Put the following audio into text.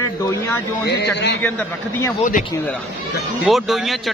डोइयाँ जो उनकी चटनी के अंदर रख दी हैं वो देखिए जरा, वो डोइयाँ।